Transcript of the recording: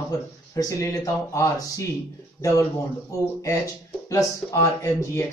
पर फिर से ले लेता हूं RC double bond OH plus RMgX।